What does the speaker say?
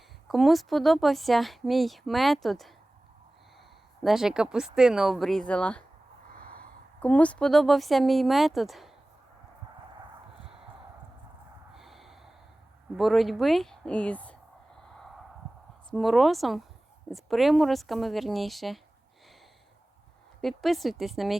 Кому сподобався мій метод, навіть капустину обрізала. Кому сподобався мій метод боротьби із морозом, з приморозками, вірніше, підписуйтесь на мій